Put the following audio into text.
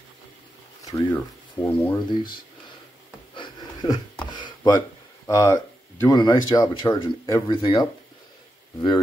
3 or 4 more of these. But doing a nice job of charging everything up. Very